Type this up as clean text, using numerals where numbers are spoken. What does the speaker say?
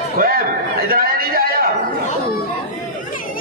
इधर आया, नीचे आया।